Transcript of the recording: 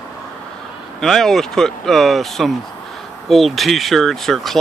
And I always put some old t-shirts or